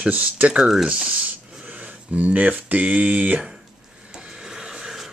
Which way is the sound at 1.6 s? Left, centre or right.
Right.